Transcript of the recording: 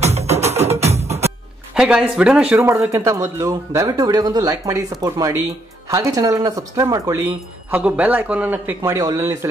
Hey guys, ವಿಡಿಯೋನ ಶುರು ಮಾಡೋದಕ್ಕಿಂತ ಮೊದಲು ದಯವಿಟ್ಟು ವಿಡಿಯೋಗೊಂದು ಲೈಕ್ ಮಾಡಿ, ಸಪೋರ್ಟ್ ಮಾಡಿ, ಹಾಗೆ ಚಾನಲ್ ಅನ್ನು ಸಬ್ಸ್ಕ್ರೈಬ್ ಮಾಡ್ಕೊಳ್ಳಿ ಹಾಗೂ ಬೆಲ್ ಐಕಾನ್ ಅನ್ನು ಕ್ಲಿಕ್ ಮಾಡಿ ಆನ್ಲೈನ್.